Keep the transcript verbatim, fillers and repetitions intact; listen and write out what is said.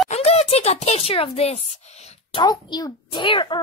I'm gonna take a picture of this. Don't you dare.